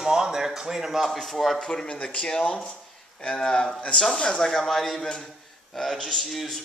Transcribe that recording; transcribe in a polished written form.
On there, clean them up before I put them in the kiln, and sometimes like I might even just use